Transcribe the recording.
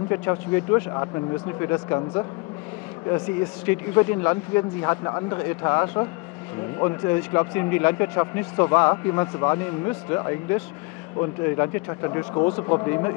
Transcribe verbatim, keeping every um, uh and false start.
Landwirtschaft schwer durchatmen müssen für das Ganze. Sie ist, steht über den Landwirten, sie hat eine andere Etage. Mhm. Und äh, ich glaube, sie nehmen die Landwirtschaft nicht so wahr, wie man sie wahrnehmen müsste eigentlich. Und äh, die Landwirtschaft hat natürlich große Probleme.